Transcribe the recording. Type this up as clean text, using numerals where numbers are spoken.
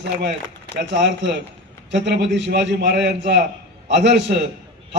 साहेब आहेत. याचा अर्थ छत्रपती शिवाजी महाराजांचा आदर्श.